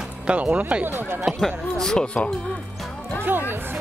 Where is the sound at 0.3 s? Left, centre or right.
Right.